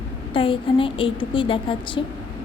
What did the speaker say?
তাই এখানে এইটুকুই দেখাচ্ছি।